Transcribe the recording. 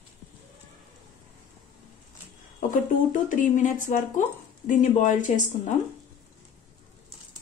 ఒక 2 to 3 minutes వరకు దీన్ని బాయిల్ చేసుకుందాం.